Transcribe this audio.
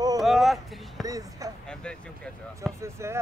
Hem dre çum ke. Çum se.